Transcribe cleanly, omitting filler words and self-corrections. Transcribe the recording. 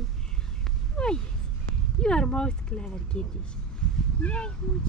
Oh yes, you are most clever kitties. Yes.